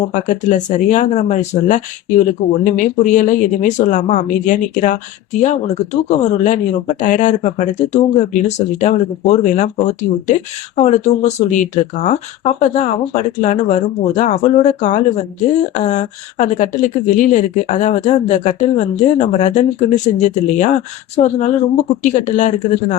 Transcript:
பக்கத்துல சரியாங்கிற மாதிரி சொல்ல இவளுக்கு ஒண்ணுமே புரியல, எதுவுமே சொல்லாம அமைதியா நிக்கிறா. தியா உனக்கு தூக்கம் வரும்ல, நீ ரொம்ப டயர்டா இருப்ப, படுத்து தூங்கு அப்படின்னு சொல்லிட்டு அவளுக்கு போர்வையெல்லாம் போத்தி விட்டு அவளை தூங்க சொல்லிட்டு இருக்கான். அப்பதான் அவன் படுக்கலான்னு வரும்போது அவளோட காலு வந்து அந்த கட்டிலுக்கு வெளியில இருக்கு. அதாவது அந்த கட்டில் வந்து நம்ம ரதனுக்குன்னு செஞ்சது இல்லையா, ஸோ அதனால ரொம்ப குட்டி கட்டிலா இருக்கிறதுனால.